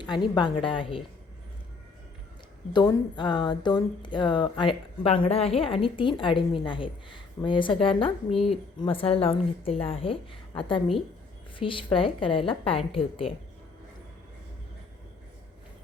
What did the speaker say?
आणि बांगडा आहे. दोन बांगडा आहे आणि 3 अडीमीन आहेत. म्हणजे सगळ्यांना मी मसाला लावून घेतलेला आहे. आता मी फिश फ्राय करायला पॅन ठेवते.